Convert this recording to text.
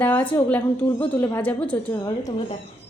দেওয়া আছে, ওগুলো এখন তুলবো, তুলে ভাজাবো। চলো তোমরা দেখো।